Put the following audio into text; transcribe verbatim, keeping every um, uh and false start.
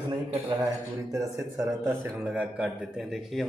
नहीं कट रहा है पूरी तरह से, सरलता से हम लगा काट देते हैं। देखिए।